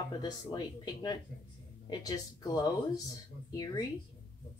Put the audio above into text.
Of this light pigment, it just glows eerie.